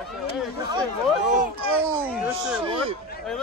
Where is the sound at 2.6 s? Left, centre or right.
Centre.